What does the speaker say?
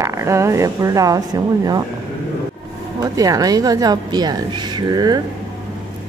的，也不知道行不行。我点了一个叫扁食。